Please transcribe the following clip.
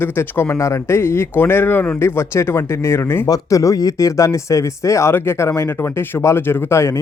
ఎందుకు తెచ్చుకోమన్నారంటే ఈ కోనేరులో నుండి వచ్చేటువంటి నీరుని భక్తులు ఈ తీర్థాన్ని సేవిస్తే ఆరోగ్యకరమైనటువంటి శుభాలు జరుగుతాయని.